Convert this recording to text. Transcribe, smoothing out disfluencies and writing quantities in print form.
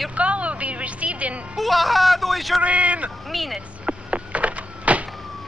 Your call will be received in 21 minutes.